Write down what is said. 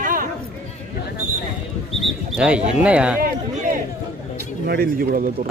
ஏய் என்னையா முன்னாடி நிற்க கூடாது.